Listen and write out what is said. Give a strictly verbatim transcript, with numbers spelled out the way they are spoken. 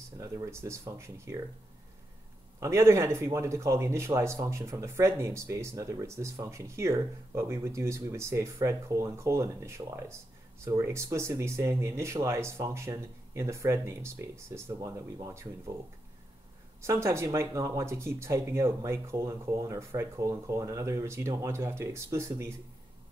In other words, this function here. On the other hand, if we wanted to call the initialize function from the Fred namespace, in other words, this function here, what we would do is we would say Fred colon colon initialize. So we're explicitly saying the initialize function in the Fred namespace is the one that we want to invoke. Sometimes you might not want to keep typing out Mike colon colon or Fred colon colon. In other words, you don't want to have to explicitly